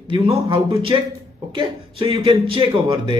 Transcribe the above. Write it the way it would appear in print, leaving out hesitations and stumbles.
You know how to check. Okay, so you can check over there.